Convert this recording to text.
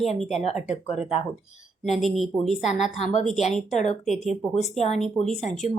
आम्ही त्याला अटक करत आहोत. नंदिनी पोलिसांना थांबविते आणि तडक तेथे पोहोचते आणि पोलिसांची.